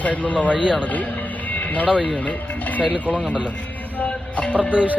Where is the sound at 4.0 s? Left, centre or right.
Left.